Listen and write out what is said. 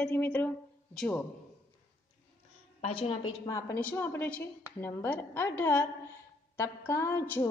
વિદ્યાર્થી મિત્રો, જુઓ, બાજુના પેજમાં આપણને શું આપેલું છે? નંબર 18, ટપકા.